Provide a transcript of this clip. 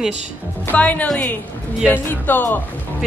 Finish. Finally! Yes. Finito.